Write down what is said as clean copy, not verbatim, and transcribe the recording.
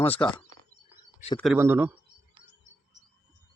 नमस्कार शेतकरी बंधूंनो.